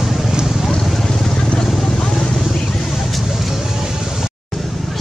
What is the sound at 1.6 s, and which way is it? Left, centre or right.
Vehicle, centre.